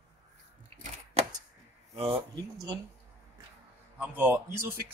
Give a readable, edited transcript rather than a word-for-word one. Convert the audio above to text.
Hinten drin haben wir Isofix.